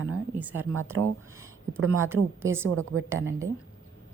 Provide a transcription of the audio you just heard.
ఈసారి మాత్రం ఇప్పుడు మాత్రం ఉప్పేసి ఉడకబెట్టానండి.